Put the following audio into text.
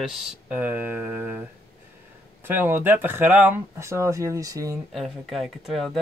Dus 230 gram, zoals jullie zien. Even kijken, 230.